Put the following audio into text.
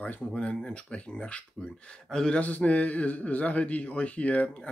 Weiß muss man dann entsprechend nachsprühen. Also das ist eine Sache, die ich euch hier